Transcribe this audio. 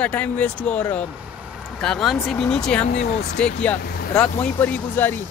Time waste हुआ और कागान से भी नीचे हमने वो स्टे किया, रात वहीं पर ही गुजारी।